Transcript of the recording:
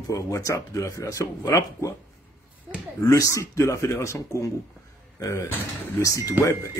WhatsApp de la Fédération. Voilà pourquoi le site de la Fédération Kongo, le site web.